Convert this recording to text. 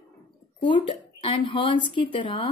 Could and horns की तरह।